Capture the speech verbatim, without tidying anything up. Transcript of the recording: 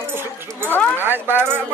ᱟᱡ ᱵᱟᱭ।